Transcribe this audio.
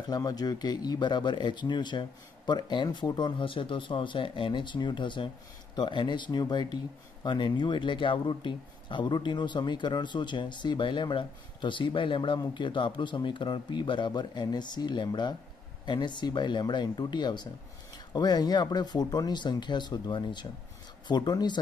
દાખલામાં જોયું કે ઈ બરાબર એચ ન્યૂ છે, પર એન ફોટોન હશે તો શું આવશે? NH new થશે. તો NH new by T અને ન્યૂ એટલે કે આવૃત્તિ. આવૃત્તિનું સમીકરણ શું છે? C by lambda. તો C by lambda મૂકીએ તો આપણું સમીકરણ પી બરાબર nhc by lambda into T આવશે. હવે અહીંયા આપણે ફોટોનની સંખ્યા શોધવાની છે. ફોટોનની.